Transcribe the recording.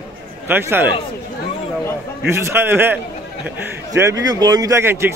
Kaç tane? 100 tane mi? Sen bir gün koyun giderken çek.